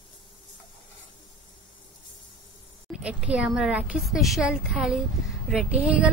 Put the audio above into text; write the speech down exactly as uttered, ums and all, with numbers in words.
ଏଠି ଆମର ରାକ୍ଷୀ ସ୍ପେଶାଲ ଥାଳି ରେଡି ହେଇଗଲା।